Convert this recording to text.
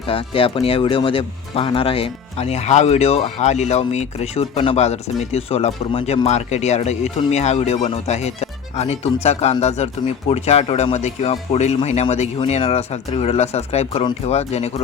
का ते आपण या व्हिडिओमध्ये पाहणार आहे. आणि हा व्हिडिओ, हा लिलाव मी कृषी उत्पन्न बाजार समिती सोलापूर म्हणजे मार्केट यार्ड इथून मी हा व्हिडिओ बनवत आहे. आणि तुमचा कांदा जर तुम्ही पुढच्या आठवड्यामध्ये किंवा पुढील महिन्यामध्ये घेऊन येणार असाल तर व्हिडिओला सबस्क्राईब करून ठेवा, जेणेकरून.